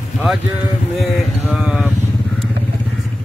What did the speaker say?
आज मैं।